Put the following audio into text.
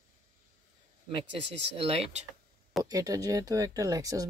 ম্যাক্সিসিস elite. তো এটা যেহেতু একটা লেক্সাস।